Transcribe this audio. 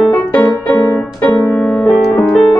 (no speech)